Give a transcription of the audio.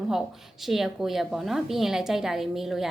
မဟုတ်8ရက်9ရက်ပေါ့နော်ပြီးရင်လည်းကြိုက်တာတွေမေးလို့ရ။